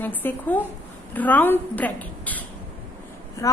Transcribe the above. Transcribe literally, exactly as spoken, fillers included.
Next देखो, round bracket.